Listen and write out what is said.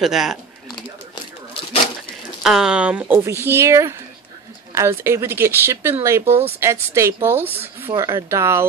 For that. Over here, I was able to get shipping labels at Staples for $1.